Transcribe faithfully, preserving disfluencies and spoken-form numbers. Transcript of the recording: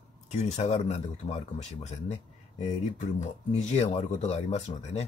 急に下がるなんてこともあるかもしれませんね。えー、リップルもにじゅうえん割ることがありますのでね。